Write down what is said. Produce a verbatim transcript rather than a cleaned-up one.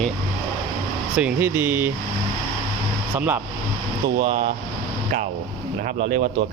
สิ่งที่ดี สำหรับตัวเก่านะครับ เราเรียกว่าตัว